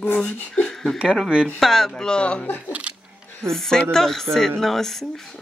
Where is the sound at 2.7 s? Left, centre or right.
Right.